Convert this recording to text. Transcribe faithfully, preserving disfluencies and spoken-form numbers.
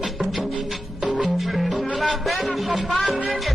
Prenda las velas, compadre, que